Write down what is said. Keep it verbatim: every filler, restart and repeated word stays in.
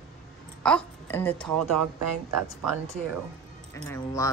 Oh, and the tall dog bank, that's fun too. And I love